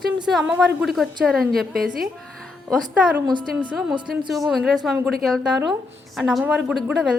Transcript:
Muslims అమ్మవారి గుడికి వచ్చారని చెప్పేసి వస్తారు. ముస్లిమ్స్ వెంకటేశ్వర స్వామి గుడికి వెళ్తారు అండ్ అమ్మవారి గుడికి కూడా వెళ్తారు.